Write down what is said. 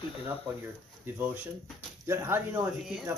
Keeping up on your devotion. How do you know if you're keeping up?